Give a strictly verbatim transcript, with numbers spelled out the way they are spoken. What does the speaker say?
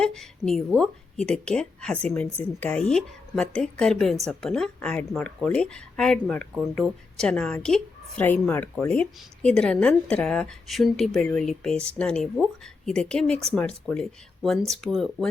ನೀವು ಇದಕ್ಕೆ ಹಸಿಮೆಣಸಿನ್ಕಾಯಿ ಮತ್ತು ಕರಿಬೇವಿನ ಸೊಪ್ಪನ್ನು ಆ್ಯಡ್ ಮಾಡ್ಕೊಳ್ಳಿ. ಆ್ಯಡ್ ಮಾಡಿಕೊಂಡು ಚೆನ್ನಾಗಿ ಫ್ರೈ ಮಾಡ್ಕೊಳ್ಳಿ. ಇದರ ನಂತರ ಶುಂಠಿ ಬೆಳ್ಳುಳ್ಳಿ ಪೇಸ್ಟ್ನ ನೀವು ಇದಕ್ಕೆ ಮಿಕ್ಸ್ ಮಾಡಿಸ್ಕೊಳ್ಳಿ. ಒಂದು ಸ್ಪೂ.